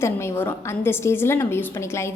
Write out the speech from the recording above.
தன்மை வரும். அந்த ஸ்டேஜில் நம்ம யூஸ் பண்ணிக்கலாம்.